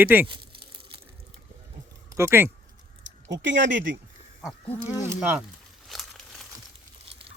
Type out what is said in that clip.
Eating, cooking. Cooking and eating. Cooking. ആ.